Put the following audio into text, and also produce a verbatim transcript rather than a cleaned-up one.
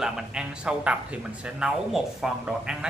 Là mình ăn sau tập thì mình sẽ nấu một phần đồ ăn nó.